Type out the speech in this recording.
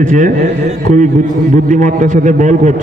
খুবই বুদ্ধিমত্তার সাথে বল করছে।